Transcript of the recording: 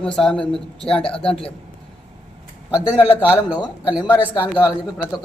సాయం మీకు చేయాలంటే అదంటలేము. 18 నెలల కాలంలో కానీ ఎంఆర్ఐ స్కాన్ కావాలని చెప్పి ప్రతి ఒక్క.